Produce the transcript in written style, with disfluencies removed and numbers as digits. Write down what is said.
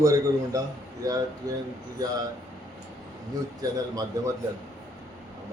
बरें करूं म्हणटा, कित्याक तुवें तुज्या न्यूज चॅनल माध्यमांतल्यान.